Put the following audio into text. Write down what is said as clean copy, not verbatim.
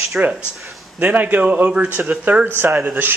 strips. Then I go over to the third side of the